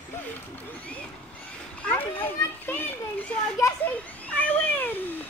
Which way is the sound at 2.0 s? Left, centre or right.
Left.